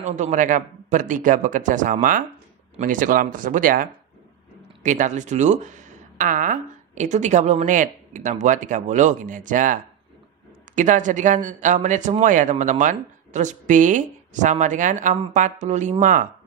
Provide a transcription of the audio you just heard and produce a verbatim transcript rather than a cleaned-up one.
Untuk mereka bertiga bekerja sama mengisi kolam tersebut ya. Kita tulis dulu A itu tiga puluh menit. Kita buat tiga puluh gini aja. Kita jadikan uh, menit semua ya teman-teman. Terus B sama dengan empat puluh lima.